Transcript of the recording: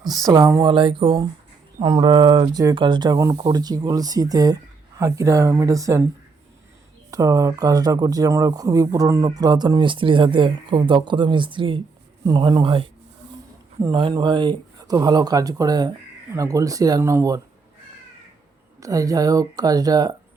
আসসালামু আলাইকুম। আমরা যে কাজটা এখন করছি গলসিতে আকিরা মেডিসিন, তো কাজটা করছি আমরা খুবই পুরাতন মিস্ত্রির সাথে, খুব দক্ষতা মিস্ত্রি নয়ন ভাই। নয়ন ভাই এত ভালো কাজ করে, মানে গলসির এক নম্বর। তাই যাই হোক, কাজটা।